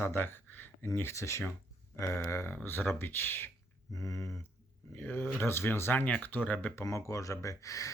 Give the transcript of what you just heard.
Zasadach nie chce się zrobić rozwiązania, które by pomogło, żeby